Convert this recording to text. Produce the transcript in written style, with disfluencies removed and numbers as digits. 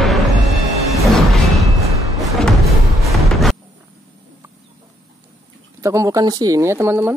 Kita kumpulkan di sini ya teman-teman.